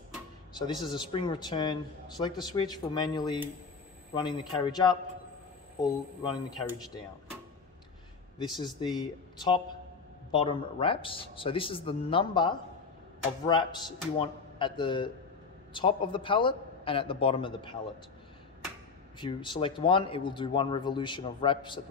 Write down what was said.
So this is a spring return selector switch for manually running the carriage up or running the carriage down. This is the top bottom wraps. So this is the number of wraps you want at the top of the pallet and at the bottom of the pallet. If you select one, it will do one revolution of wraps at the